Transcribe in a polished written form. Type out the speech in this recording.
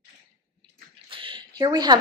Here we have